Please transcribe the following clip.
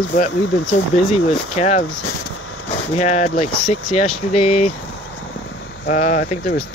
But we've been so busy with calves. We had like 6 yesterday. I think there was